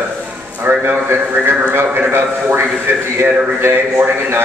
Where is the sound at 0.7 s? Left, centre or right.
Right.